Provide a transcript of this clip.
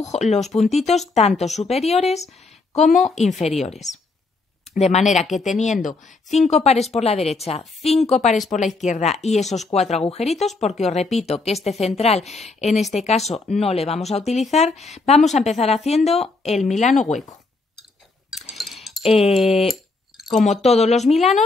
los puntitos tanto superiores como inferiores. De manera que teniendo 5 pares por la derecha, 5 pares por la izquierda y esos 4 agujeritos, porque os repito que este central en este caso no le vamos a utilizar, vamos a empezar haciendo el milano hueco. Como todos los milanos,